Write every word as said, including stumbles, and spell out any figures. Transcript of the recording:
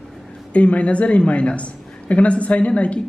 এই মাইনাসের এই মাইনাস, এখানে আছে সাইন এ, নাই কি।